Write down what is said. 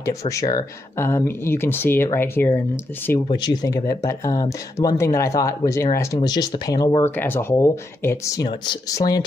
It for sure. You can see it right here and see what you think of it. But the one thing that I thought was interesting was just the panel work as a whole. It's, you know, it's slanted.